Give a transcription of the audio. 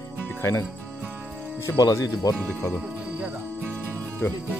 Etu khai na bishi bhal ase etu bottle te kha toh.